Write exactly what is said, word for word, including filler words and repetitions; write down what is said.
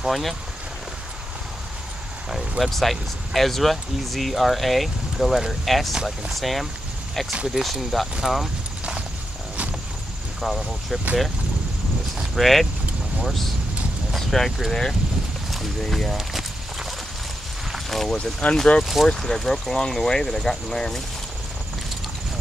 California. My website is Ezra, E Z R A, the letter S, like in Sam, expedition dot com. Um, you can follow the whole trip there. This is Red, my horse. That's Striker there. He's a, uh, well, was an unbroke horse that I broke along the way that I got in Laramie.